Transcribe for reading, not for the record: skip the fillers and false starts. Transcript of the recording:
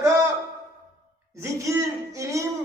Zikir, ilim.